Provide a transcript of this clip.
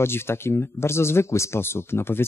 W takim bardzo zwykły sposób. No powiedzmy,